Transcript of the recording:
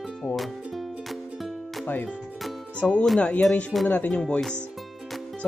4, 5. So una, i-arrange muna natin yung boys. So